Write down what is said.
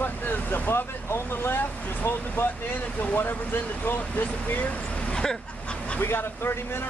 Button is above it on the left. Just hold the button in until whatever's in the toilet disappears. We got a 30-minute.